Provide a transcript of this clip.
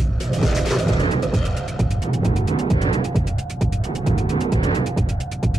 (no speech)